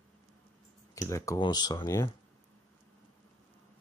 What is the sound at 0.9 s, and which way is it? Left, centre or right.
Speech, centre.